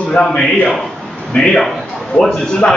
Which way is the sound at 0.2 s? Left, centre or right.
Left.